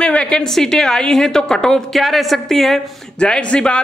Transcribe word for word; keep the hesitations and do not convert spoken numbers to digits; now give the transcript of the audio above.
में वैकेंट सीटें आई हैं तो कट ऑफ क्या रह सकती है। जाहिर सी बात।